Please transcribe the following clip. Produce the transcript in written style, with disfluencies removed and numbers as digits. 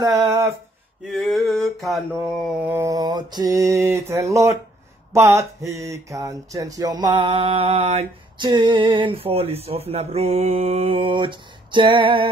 You cannot cheat a Lord, but he can change your mind. Change follies of Namrud. Change.